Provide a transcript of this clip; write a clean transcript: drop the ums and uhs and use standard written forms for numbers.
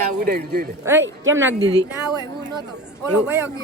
એ કેમ નાખ દીધી? ના હોય, હું નતો, ઓલો વયો ગયો.